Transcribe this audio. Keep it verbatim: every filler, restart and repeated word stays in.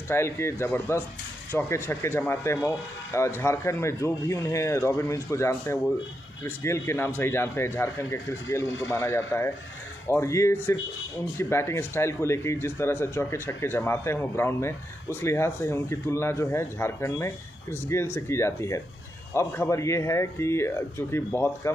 Style के ज़बरदस्त चौके छक्के जमाते हैं वो। झारखंड में जो भी उन्हें रॉबिन मिंज को जानते हैं वो क्रिस गेल के नाम से ही जानते हैं। झारखंड के क्रिस गेल उनको माना जाता है। और ये सिर्फ उनकी बैटिंग स्टाइल को लेकर जिस तरह से चौके छक्के जमाते हैं वो ग्राउंड में, उस लिहाज से ही उनकी तुलना जो है झारखंड में क्रिस गेल से की जाती है। अब खबर ये है कि चूँकि बहुत कम।